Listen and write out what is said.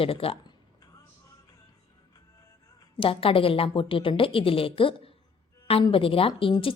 എടുക്കുക. ഇതാ കടുകെല്ലാം പൊട്ടിയിട്ടുണ്ട്. ഇതിലേക്ക് 50 ഗ്രാം ഇഞ്ചി.